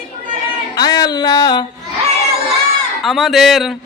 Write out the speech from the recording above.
আয় আল্লাহ, আমাদের।